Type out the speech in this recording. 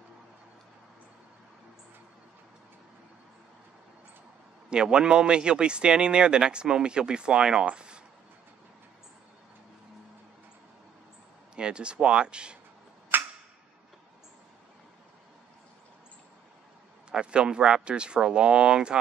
Yeah, one moment he'll be standing there, the next moment he'll be flying off. Yeah, just watch. I've filmed raptors for a long time.